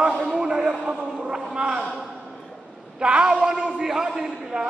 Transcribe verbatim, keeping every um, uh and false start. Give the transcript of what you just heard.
الراحمون يرحمهم الرحمن، تعاونوا في هذه البلاد.